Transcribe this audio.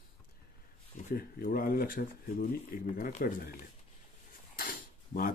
Okay, एवढं आलं लक्षात? हे दोन्ही एकमेकांना कट झालेले आहेत. मग.